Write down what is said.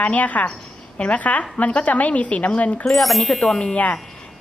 เนี่ยค่ะ เห็นไหมคะ มันก็จะไม่มีสีน้ำเงินเคลือบ อันนี้คือตัวเมีย